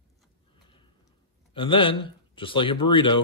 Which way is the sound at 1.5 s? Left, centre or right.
Centre.